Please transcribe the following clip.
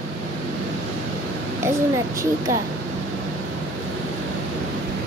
Es una chica.